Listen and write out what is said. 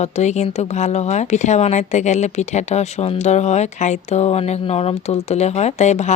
ততই কিন্তু ভালো হয়। পিঠা বানাইতে গেলে পিঠাটাও সুন্দর হয়, খাইতেও অনেক নরম তুলতুলে হয়। তাই।